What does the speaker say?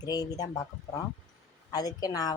Gravy தான் பார்க்க போகிறோம். அதுக்கு நான்.